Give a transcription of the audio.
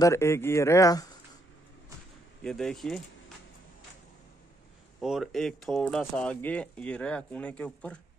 अंदर एक ये रहा, ये देखिए, और एक थोड़ा सा आगे ये रहा कोने के ऊपर।